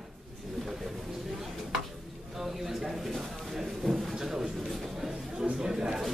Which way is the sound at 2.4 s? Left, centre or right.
Centre.